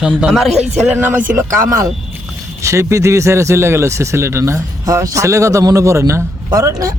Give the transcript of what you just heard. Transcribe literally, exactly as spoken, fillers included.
সন্তান। আমার এই ছেলের নাম ছিল কামাল। সেই পৃথিবী ছেড়ে চলে গেল সে ছেলেটা না? হ্যাঁ, ছেলের কথা মনে পড়ে না? পড়ে না।